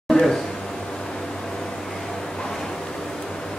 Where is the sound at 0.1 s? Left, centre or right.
Centre.